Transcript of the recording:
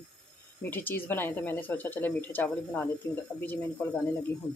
मीठी चीज़ बनाए, तो मैंने सोचा चले मीठे चावल ही बना लेती हूँ। तो अभी जी मैं इनको लगाने लगी हूँ।